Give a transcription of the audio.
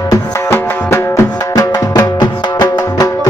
(no speech)